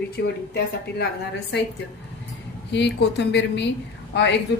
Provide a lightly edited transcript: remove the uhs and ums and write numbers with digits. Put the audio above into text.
वडी, त्यासाठी लागणारं साहित्य. ही कोथिंबीर मी एक.